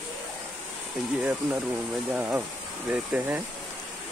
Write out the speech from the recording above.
ये अपना रूम है जहाँ रहते हैं।